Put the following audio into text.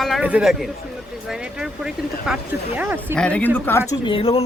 এই যে দেখেন। সুন্দর ডিজাইন, এটার উপরে কিন্তু কারচুপি। হ্যাঁ, এটা কিন্তু কারচুপি, এগুলো।